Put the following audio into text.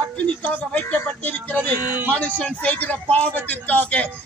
அக்கினிக்காக வைக்கப்பட்டிருக்கிறது. மனுஷன் செய்கிற பாவத்திற்காக.